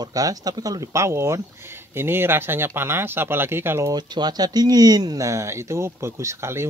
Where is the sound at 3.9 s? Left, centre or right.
Right.